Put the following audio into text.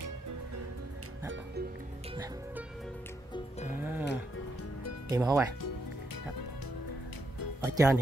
Đó. Thì mà các bạn. Ở trên.